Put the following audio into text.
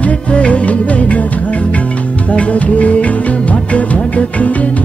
හෙට එළි වෙනකන් තව ගේන්න මට බඩ පිරෙන්න.